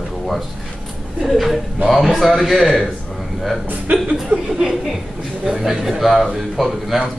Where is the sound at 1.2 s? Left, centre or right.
Centre.